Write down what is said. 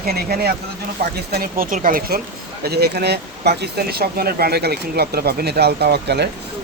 এখানে আপনাদের জন্য পাকিস্তানি প্রচুর কালেকশন। এই যে এখানে পাকিস্তানি সব ধরনের ব্র্যান্ডের কালেকশনগুলো আপনারা পাবেন। এটা আল তাওয়াক্কালের।